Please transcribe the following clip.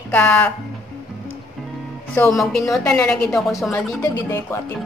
Ka. So magbinutan na lagi daw ko, so maldita gid ko ati.